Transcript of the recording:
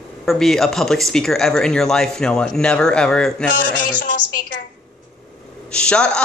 Be a public speaker ever in your life, Noah. Never, ever, never, ever. Motivational speaker. Shut up.